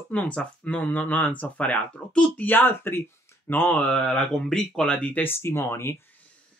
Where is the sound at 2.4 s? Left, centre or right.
Left.